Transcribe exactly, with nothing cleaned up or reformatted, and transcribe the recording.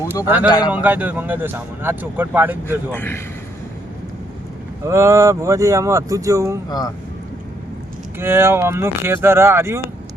તો વાંધો નહીં, મંગાવી દો મંગાવી દો સામાન. આ ચોખટ પાડી જ દેજો. હવે ભુવાજી, આમાં હતું જ એવું હા કે આમનું ખેતર હાર્યું.